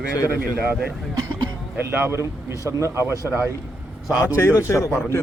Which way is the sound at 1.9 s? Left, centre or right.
Right.